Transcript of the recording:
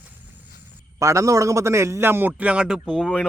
പടന്ന് തുടങ്ങുമ്പോൾ തന്നെ എല്ലാ മുട്ടിലും അങ്ങോട്ട് പൂ വീണ്.